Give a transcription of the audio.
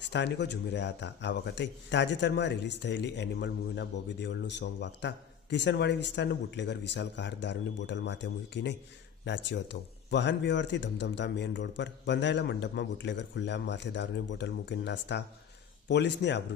સ્થાનિકો ઝૂમી રહ્યા હતા. આ વખતે તાજેતરમાં રિલીઝ થયેલી એનિમલ મૂવીના બોબી દેઓલનું સોંગ વાગતા કિશનવાડી વિસ્તારનો બુટલેગર વિશાલ કહાર દારૂની બોટલ માથે મૂકીને નાચ્યો હતો. વાહન વ્યવહારથી ધમધમતા મેઇન રોડ પર બંધાયેલા મંડપમાં બુટલેગર ખુલ્લેઆમ માથે દારૂની બોટલ મૂકીને નાચતા પોલીસની આબરૂ.